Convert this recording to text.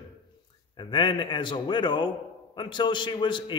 and then as a widow until she was